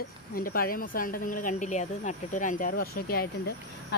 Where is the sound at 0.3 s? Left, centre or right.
Left.